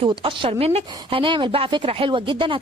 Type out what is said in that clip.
وتقشر منك. هنعمل بقى فكرة حلوة جدا.